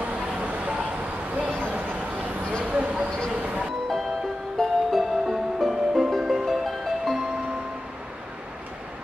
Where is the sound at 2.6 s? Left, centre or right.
Right.